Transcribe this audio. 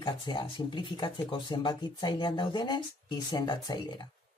Sinplifikatzeko zenbakitzailean daudenez, izendatzailera.